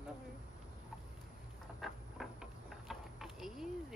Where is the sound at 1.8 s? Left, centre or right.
Centre.